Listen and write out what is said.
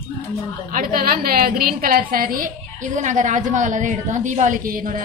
அடுத்ததான் இந்த green colour saree. இதுவும் நாங்கள் ராஜ்மஹாலில் தான் எடுத்தோம். தீபாவளிக்கு என்னோட.